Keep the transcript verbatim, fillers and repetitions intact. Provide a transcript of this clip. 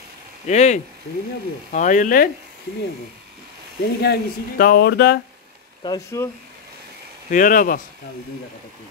Ey. Benim ya bu. Hayır lan. Kimin ya bu? Seninki hangisiydi? Da orada. Da şu. Hıyara bak. Tamam, videoyu da kapatayım.